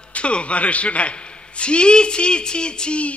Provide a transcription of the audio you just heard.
তোমারও শোনায়। ছি ছি ছি ছি।